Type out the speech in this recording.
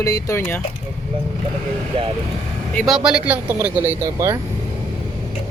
Regulator niya. Huwag lang talaga yung Jollibee. Ibabalik lang tong regulator par.